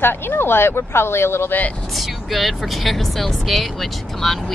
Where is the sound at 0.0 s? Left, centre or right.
Left.